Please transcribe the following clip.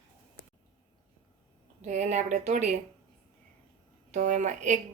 જો એને આપણે તોડીએ તો એમાં એક.